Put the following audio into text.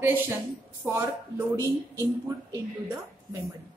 Operation for loading input into the memory.